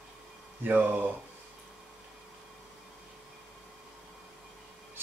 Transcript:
Joo.